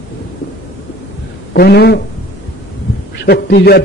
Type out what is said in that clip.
কোন শক্তিজাত।